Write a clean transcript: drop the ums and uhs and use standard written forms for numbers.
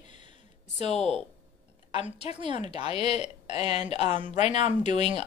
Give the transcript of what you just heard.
So I'm technically on a diet, and right now I'm doing